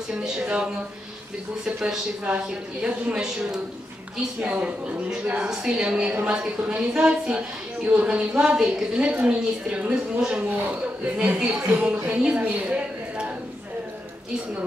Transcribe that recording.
Нещодавно відбувся перший захід. І я думаю, що дійсно, можливо, зусиллями і громадських організацій, і органів влади, і Кабінету міністрів ми зможемо знайти в цьому механізмі дійсно.